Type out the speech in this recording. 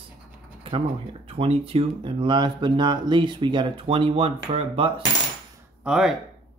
Come on here. 22. And last but not least, we got a 21 for a bust. All right.